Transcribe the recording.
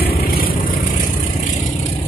(no speech)